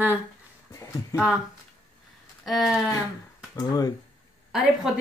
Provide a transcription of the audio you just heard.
Ha. A. Erê bi Xwedê.